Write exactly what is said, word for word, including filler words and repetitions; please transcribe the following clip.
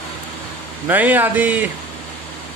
नहीं आदि।